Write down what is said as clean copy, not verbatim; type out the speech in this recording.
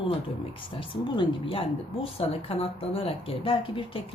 Ona dönmek istersin. Bunun gibi yani bu sana kanatlanarak gelir. Belki bir teklif.